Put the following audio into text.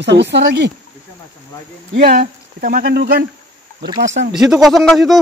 Besar-besar lagi. Bisa masang lagi nih. Iya, kita makan dulu kan. Baru pasang. Di situ kosong nggak situ?